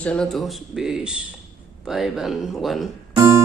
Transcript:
Ano to? Bass 5 and 1.